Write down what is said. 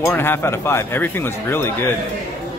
4.5 out of 5. Everything was really good.